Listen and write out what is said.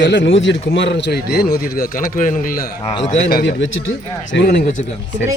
எல்லாம் 108 குமாரன்னு சொல்லிட்டு 108 கணக்கு வேணுங்கள, அதுக்காக 108 வச்சுட்டு முருகனுக்கு வச்சிருக்காங்க.